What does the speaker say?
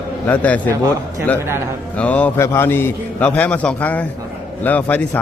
แล้วแต่เสี่ยโบ๊ท แชมป์ไม่ได้แล้วครับ อ๋อแพรพราวนี่เราแพ้มาสองครั้งนะแล้วไฟต์ที่